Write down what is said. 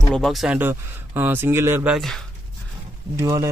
Box and single air bag, dual.